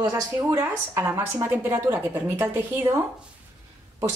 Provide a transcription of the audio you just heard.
Todas las figuras a la máxima temperatura que permita el tejido.